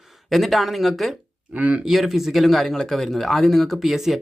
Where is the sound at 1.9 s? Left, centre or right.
Centre.